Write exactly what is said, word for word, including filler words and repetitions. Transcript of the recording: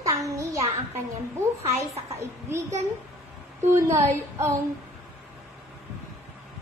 Niya ang kanyang buhay sa kaibigan. Tunay ang.